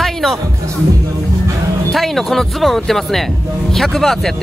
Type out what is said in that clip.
タイのこのズボン売ってますね。100バーツやって。